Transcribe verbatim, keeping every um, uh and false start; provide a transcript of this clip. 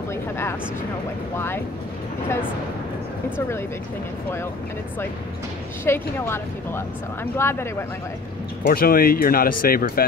Have asked, you know, like why, because it's a really big thing in foil and it's like shaking a lot of people up. So I'm glad that it went my way. Fortunately, you're not a saber fan.